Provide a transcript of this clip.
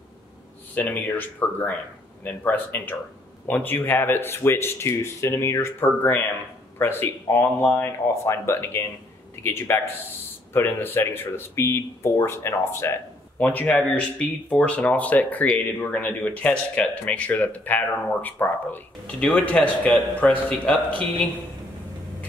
Centimeters per gram, and then press enter. Once you have it switched to centimeters per gram, press the online offline button again to get you back to put in the settings for the speed, force, and offset. Once you have your speed, force, and offset created, we're going to do a test cut to make sure that the pattern works properly. To do a test cut, press the up key,